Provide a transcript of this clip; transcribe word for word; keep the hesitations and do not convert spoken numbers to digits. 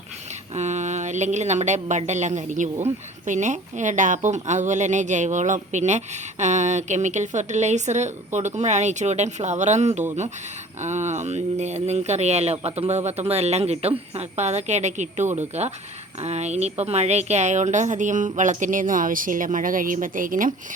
അല്ലെങ്കിൽ നമ്മുടെ ബഡെല്ലാം കരിഞ്ഞു പോകും. പിന്നെ ഡാപ്പും അതുപോലെ തന്നെ ജൈവവളം, പിന്നെ കെമിക്കൽ ഫെർട്ടിലൈസർ കൊടുക്കുമ്പോഴാണ് ഇച്ചിരി കൂടെ ഫ്ലവറെന്ന് തോന്നുന്നു. നിങ്ങൾക്കറിയാമല്ലോ, പത്തൊമ്പത് പത്തൊമ്പത് എല്ലാം കിട്ടും. അപ്പോൾ അതൊക്കെ ഇടയ്ക്ക് ഇട്ട് കൊടുക്കുക. ഇനിയിപ്പം മഴയൊക്കെ ആയതുകൊണ്ട് അധികം വളത്തിന്റെ ഒന്നും ആവശ്യമില്ല. മഴ കഴിയുമ്പോഴത്തേക്കിനും.